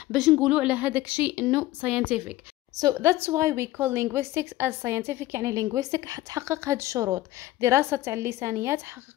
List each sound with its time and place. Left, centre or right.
0.4 s a woman's voice: centre
2.8 s a woman's voice: right
5.5 s a woman's voice: right
6.4 s a woman's voice: right